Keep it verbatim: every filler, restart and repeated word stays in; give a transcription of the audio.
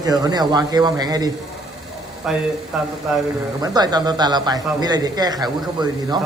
เจอเขาเนี่ยวางเกมวางแผนให้ดี ไปตามสไตล์ไปเลย ก็เหมือนต่อยตามสไตล์เราไป ครับ มีอะไรเดี๋ยวแก้ไขวุ้นเข้าบนเวทีเนาะ